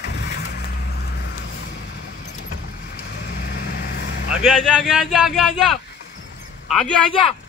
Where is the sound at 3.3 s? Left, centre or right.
Left.